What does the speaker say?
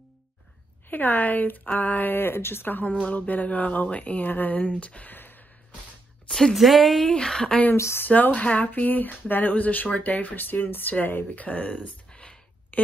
Hey guys, I just got home a little bit ago, and today I am so happy that it was a short day for students today because